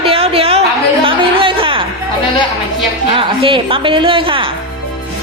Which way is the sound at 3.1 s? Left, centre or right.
Right.